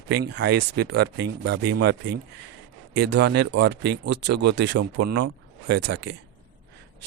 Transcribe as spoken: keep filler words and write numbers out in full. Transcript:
High speed warping বা বিম warping, এ ধরনের warping উচ্চ গতিসম্পন্ন হয়ে থাকে।